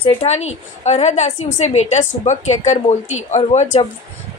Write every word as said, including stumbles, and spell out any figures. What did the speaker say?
सेठानी अरहदासी उसे बेटा सुभग कहकर बोलती और वह जब।